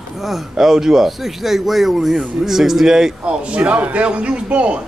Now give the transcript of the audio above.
How old you are? 68, way older than him. 68? Oh shit, I was there when you was born.